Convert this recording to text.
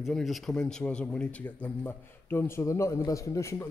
They've only just come into us and we need to get them done, so they're not in the best condition, but